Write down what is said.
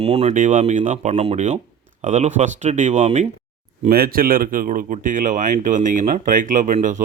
3 deworming தான் பண்ண முடியும். அதில் ஃபஸ்ட்டு டிவார்மிங் மேய்ச்சலில் இருக்கக்கூடிய குட்டிகளை வாங்கிட்டு வந்தீங்கன்னா ட்ரைக்ளோபெண்டசோல்.